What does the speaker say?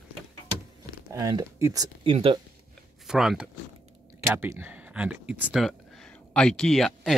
And it's in the front cabin, and it's the IKEA.